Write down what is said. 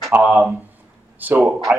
So I